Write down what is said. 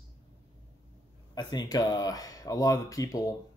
I think a lot of the people